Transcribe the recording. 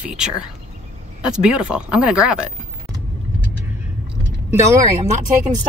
Feature. That's beautiful. I'm gonna grab it. Don't worry, I'm not taking stuff.